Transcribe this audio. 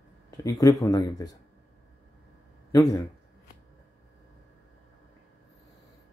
이 그래프만 남기면 되잖아. 이렇게 되는 거야.